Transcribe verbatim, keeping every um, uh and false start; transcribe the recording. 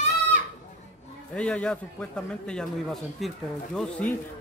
Ella ya supuestamente ya no iba a sentir, pero yo sí.